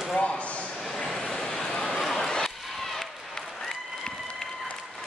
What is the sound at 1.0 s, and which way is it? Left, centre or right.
Vehicle, centre.